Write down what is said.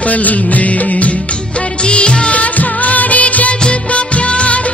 पल में। भर दिया सारे जग का प्यार।